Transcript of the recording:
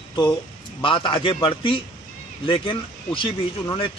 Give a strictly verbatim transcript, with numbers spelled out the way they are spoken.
तो बात आगे बढ़ती, लेकिन उसी बीच उन्होंने।